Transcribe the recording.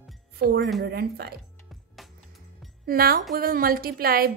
405. Now we will multiply